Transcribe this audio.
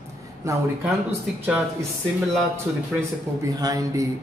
Now, the candlestick chart is similar to the principle behind the